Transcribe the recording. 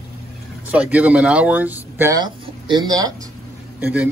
So I give them an hour's bath in that, and then